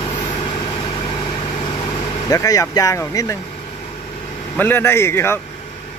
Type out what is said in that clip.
เดี๋ยวขยับยางออกนิดนึง มันเลื่อนได้อีกครับ